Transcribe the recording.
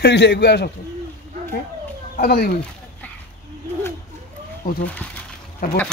এগুলো আর শক্ত। হ্যাঁ? আর বাকি দিবি। ও তো। তারপর।